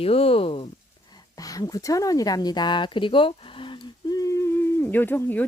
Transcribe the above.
19,000원이랍니다. 그리고 요.